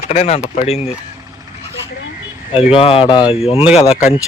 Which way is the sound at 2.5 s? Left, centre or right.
Left.